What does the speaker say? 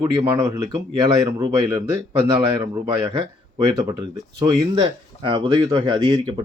கூடிய மாணவர்களுக்கும் 7,000 ரூபாயிலிருந்து 14,000 ரூபாயாக உயர்த்தப்பட்டிருக்குது. ஸோ இந்த உதவித்தொகை அதிகரிக்கப்பட்டு.